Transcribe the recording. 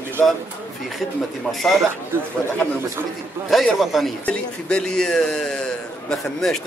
النظام في خدمة مصالح وتحمل مسؤوليته غير وطنية. في بالي ما ثماش.